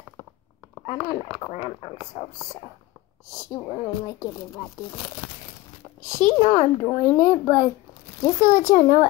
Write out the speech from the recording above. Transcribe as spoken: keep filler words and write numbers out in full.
I'm at my grandma's house, so she wouldn't like it if I did it. She know I'm doing it, but just to let you know,